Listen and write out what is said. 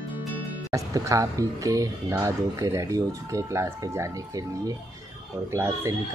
मस्त खा पी के नहा धो के रेडी हो चुके हैं क्लास पे जाने के लिए। और क्लास से निकल।